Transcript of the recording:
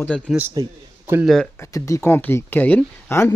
موديل تنسقي كل تدي complet كاين عندنا.